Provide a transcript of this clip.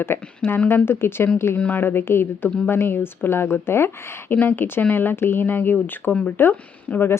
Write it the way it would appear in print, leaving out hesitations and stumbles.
ನನಗಂತೂ kitchen clean ಮಾಡೋದಕ್ಕೆ ಇದು ತುಂಬಾ ಯೂಸ್ಫುಲ್ ಆಗುತ್ತೆ. ಇನ್ನು ಕಿಚನ್ ಎಲ್ಲ ಕ್ಲೀನಾಗಿ ಉಜ್ಕೊಂಬಿಟ್ಟು ಇವಾಗ.